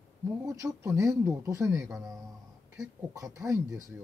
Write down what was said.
もうちょっと粘度落とせねえかな。結構硬いんですよ。